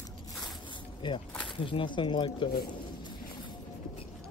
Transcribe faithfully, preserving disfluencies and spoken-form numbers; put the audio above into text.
Yeah, there's nothing like that.